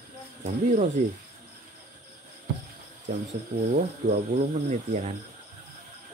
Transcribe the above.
Jam piro sih? Jam 10.20 menit ya kan.